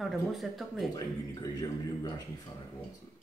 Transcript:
Nou, dan moest het toch weten. Tot 1 juni kun je sowieso haast niet varen, want...